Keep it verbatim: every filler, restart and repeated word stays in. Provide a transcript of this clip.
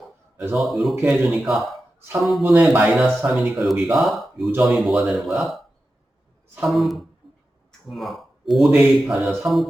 그래서 이렇게 해주니까 삼분의 마이너스 삼이니까 여기가 요 점이 뭐가 되는 거야? 삼, 콤마 오 대입하면 삼.